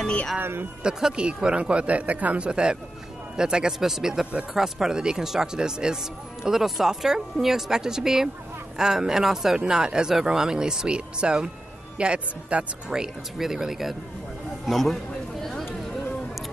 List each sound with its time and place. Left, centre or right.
0.0 s music: left
0.4 s a man's voice: right
0.8 s speech: centre
12.9 s a man's voice: centre